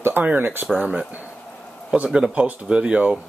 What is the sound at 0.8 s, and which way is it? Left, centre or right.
Speech, right.